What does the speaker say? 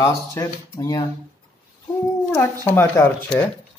છે. અહીંયા થોડાક સમાચાર છે.